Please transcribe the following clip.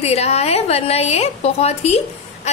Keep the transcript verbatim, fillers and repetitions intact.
दे रहा है, वरना ये बहुत ही।